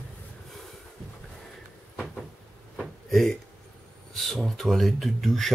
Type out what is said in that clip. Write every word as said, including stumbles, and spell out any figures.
Et son toilette de douche.